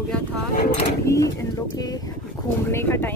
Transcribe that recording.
गया था, तो अभी इन लोग के घूमने का टाइम।